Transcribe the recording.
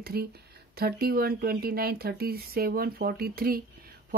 3, 31, 29, 37, 43.